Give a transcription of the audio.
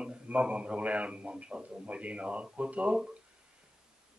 Magamról elmondhatom, hogy én alkotok.